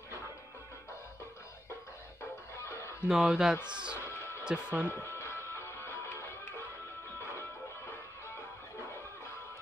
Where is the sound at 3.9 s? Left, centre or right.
Left.